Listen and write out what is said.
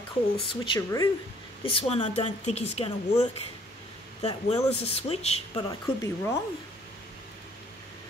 Call a switcheroo. This one I don't think is going to work that well as a switch, but I could be wrong.